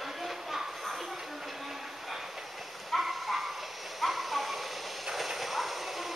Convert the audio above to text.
ご乗車ありがとうございました。勝田、勝田です。お忘れ物。